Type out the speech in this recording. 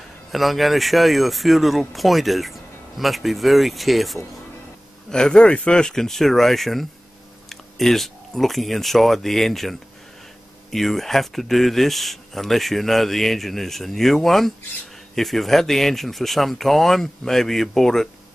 And I'm going to show you a few little pointers. You must be very careful. Our very first consideration is looking inside the engine. You have to do this unless you know the engine is a new one. If you've had the engine for some time, maybe you bought it